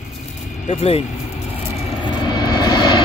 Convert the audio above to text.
Airplane.